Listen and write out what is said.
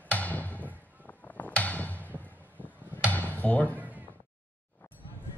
4.